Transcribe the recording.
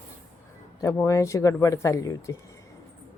त्यामुळे अशी गडबड चालली होती.